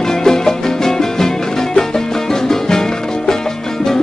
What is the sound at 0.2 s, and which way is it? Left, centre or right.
Music, centre.